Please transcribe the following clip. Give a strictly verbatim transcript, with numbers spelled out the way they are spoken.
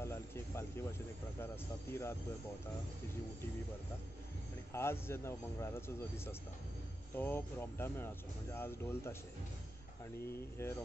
लालकी एक पालखी भाशेन एक प्रकार आसता, ती रातभर भोंवता, तेजी उटी बी भरता. आनी आज जेन्ना मंगळाराचो जो दीस आसता तो रोमटा मेळाचो, म्हणजे आज ढोल ताशे आनी हे.